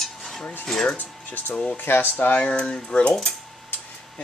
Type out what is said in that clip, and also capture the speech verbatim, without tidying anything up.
Right here, just a little cast iron griddle.